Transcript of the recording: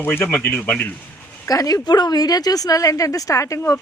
పోయితే మనకు తెలియదు బండిలు. కానీ ఇప్పుడు వీడియో చూసిన వాళ్ళు ఏంటంటే స్టార్టింగ్.